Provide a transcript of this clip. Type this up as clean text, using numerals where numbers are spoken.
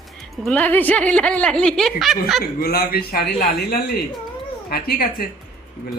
গোলাপি শাড়ি লালি লালি। গোলাপি শাড়ি লালি লালি, হ্যাঁ ঠিক আছে।